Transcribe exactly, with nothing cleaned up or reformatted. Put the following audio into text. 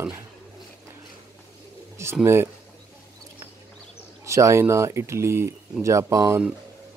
है, जिसमें China, Italy, Japan.